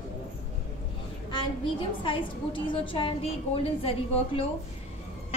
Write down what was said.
And medium sized బూటీస్ వచ్చాయండి golden zari వర్క్లో.